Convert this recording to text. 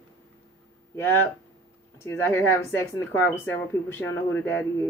Yep. She was out here having sex in the car with several people. She don't know who the daddy